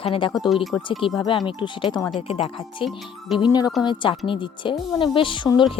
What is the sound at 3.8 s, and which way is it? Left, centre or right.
Speech, centre.